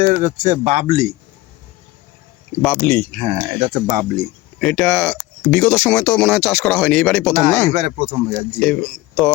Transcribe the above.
হচ্ছে বাবলি। বাবলি। হ্যাঁ, এটা হচ্ছে বাবলি। এটা বিগত সময় তো মনে হয় চাষ করা হয়নি, এবারই প্রথম না? এবারে প্রথম ভাইয়া, জি। তো।